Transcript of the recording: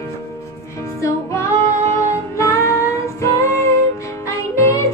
So one last time I need.